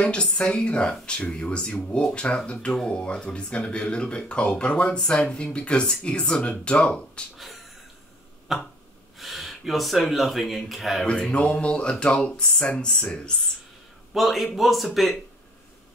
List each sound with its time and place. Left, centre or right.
0.0 s speech: left
8.5 s a man's voice: centre
11.1 s a sound: centre
11.6 s speech: centre
14.1 s a man's voice: centre